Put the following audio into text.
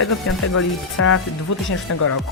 5 lipca 2000 roku.